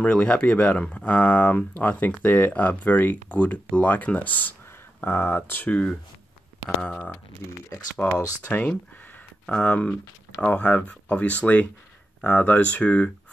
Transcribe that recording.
Really happy about them. I think they're a very good likeness to the X-Files team. I'll have, obviously, those who